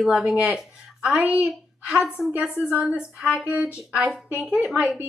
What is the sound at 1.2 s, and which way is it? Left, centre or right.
Speech, right.